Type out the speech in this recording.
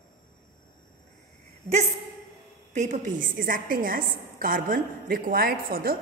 This paper piece is acting as carbon required for the